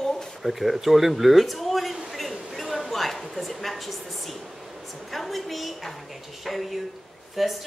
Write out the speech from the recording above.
Okay, it's all in blue. It's all in blue, blue and white, because it matches the sea. So come with me and I'm going to show you, first